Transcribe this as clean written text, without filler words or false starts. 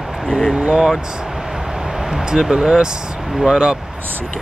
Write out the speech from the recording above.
Logs, double S, right up.